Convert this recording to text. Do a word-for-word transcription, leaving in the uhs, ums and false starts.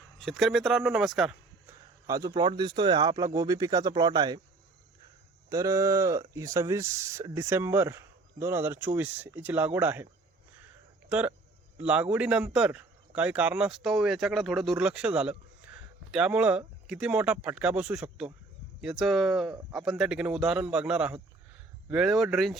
शेतकरी मित्रांनो नमस्कार. हा जो प्लॉट दिसतोय हा आपला गोबी पिकाचा प्लॉट आहे. तर अ, ही सव्वीस डिसेंबर दोन हजार चोवीस याची लागवड आहे. तर लागवडीनंतर काही कारणास्तव याच्याकडे थोडं दुर्लक्ष झालं, त्यामुळं किती मोठा फटका बसू शकतो याचं आपण त्या ठिकाणी उदाहरण बघणार आहोत. वेळेवर ड्रेंच.